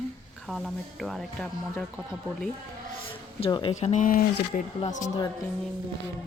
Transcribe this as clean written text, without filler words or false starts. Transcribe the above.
খাওয়ালাম একটু। আর একটা মজার কথা বলি, যে এখানে যে বেডগুলো আছে, ধরো 3 দিন 2 দিন।